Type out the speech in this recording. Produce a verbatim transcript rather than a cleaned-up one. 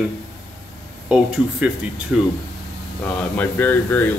oh two fifty tube. Uh, my very, very